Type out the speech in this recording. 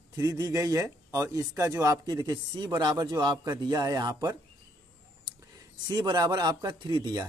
3 दी गई है और इसका जो आपकी देखिए c बराबर जो आपका दिया है यहाँ पर c बराबर आपका 3 दिया।